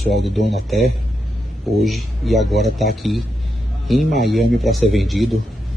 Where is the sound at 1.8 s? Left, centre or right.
Centre.